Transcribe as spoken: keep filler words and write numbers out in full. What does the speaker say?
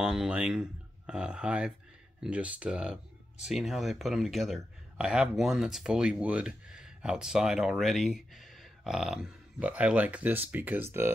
Longlang uh, hive and just uh, seeing how they put them together. I have one that's fully wood outside already, um, but I like this because the